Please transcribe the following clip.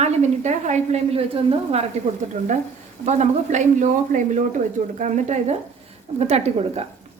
4 minute high ഫ്ലെയിമിൽ വെച്ചൊന്ന് വരട്ടി കൊടുത്തിട്ടുണ്ട്. അപ്പോൾ നമുക്ക് ഫ്ലെയിം ലോ ഫ്ലെയിമിലോട്ട് വെച്ച് കൊടുക്കാം. എന്നിട്ട് ഇത് നമുക്ക് തട്ടി കൊടുക്കാം.